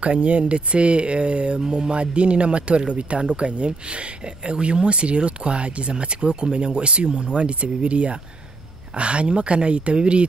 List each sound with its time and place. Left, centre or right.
0.2 s speech: right